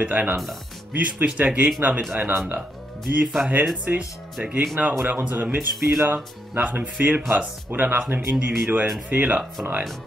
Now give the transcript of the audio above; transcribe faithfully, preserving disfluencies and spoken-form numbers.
Miteinander? Wie spricht der Gegner miteinander? Wie verhält sich der Gegner oder unsere Mitspieler nach einem Fehlpass oder nach einem individuellen Fehler von einem?